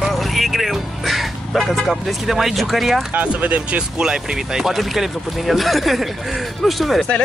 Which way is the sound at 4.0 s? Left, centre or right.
Centre.